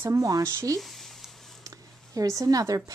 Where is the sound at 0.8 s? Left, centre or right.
Centre.